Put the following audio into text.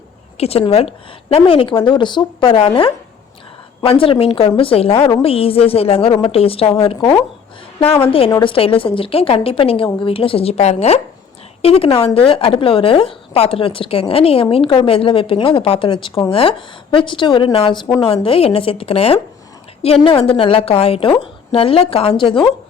Kitchen World. நம்ம இன்றைக்கி வந்து ஒரு சூப்பரான வஞ்சர மீன் குழம்பு செய்யலாம். ரொம்ப ஈஸியாக செய்யலாங்க, ரொம்ப டேஸ்ட்டாகவும் இருக்கும். நான் வந்து என்னோடய ஸ்டைலில் செஞ்சுருக்கேன். கண்டிப்பாக நீங்கள் உங்கள் வீட்டில் செஞ்சு பாருங்கள். இதுக்கு நான் வந்து அடுப்பில் ஒரு பாத்திரம் வச்சுருக்கேங்க. நீங்கள் மீன் குழம்பு எதில் வைப்பீங்களோ அந்த பாத்திரம் வச்சுக்கோங்க. வச்சுட்டு ஒரு 4 ஸ்பூன் வந்து எண்ணெய் சேர்த்துக்கிறேன். எண்ணெய் வந்து நல்லா காயட்டும். நல்லா காஞ்சதும்